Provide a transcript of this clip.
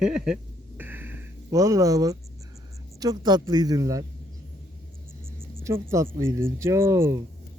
Vallahi bak. Çok tatlıydın lan. Çok tatlıydın çok.